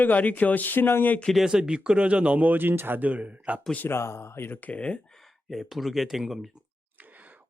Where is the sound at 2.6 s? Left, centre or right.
Right.